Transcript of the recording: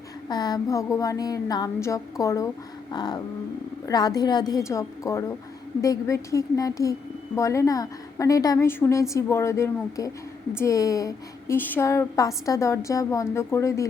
ভগবানের নাম জপ করো, রাধে রাধে জপ করো, দেখবে ঠিক না ঠিক বলে না, মানে এটা আমি শুনেছি বড়দের মুখে যে ঈশ্বর পাঁচটা দরজা বন্ধ করে দিলে।